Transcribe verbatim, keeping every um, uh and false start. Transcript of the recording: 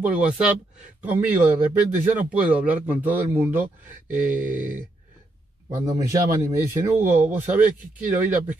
Por WhatsApp conmigo. De repente yo no puedo hablar con todo el mundo. Eh, cuando me llaman y me dicen: Hugo, vos sabés que quiero ir a pescar.